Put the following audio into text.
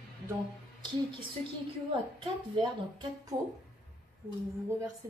Donc, ce qui équivaut à 4 verres, donc 4 pots. Vous reversez.